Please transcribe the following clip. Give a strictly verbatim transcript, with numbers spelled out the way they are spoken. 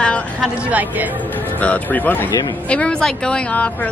How did you like it? Uh, it's pretty fun and gaming. Abram was like going off or